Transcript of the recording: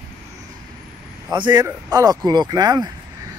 Azért alakulok, nem?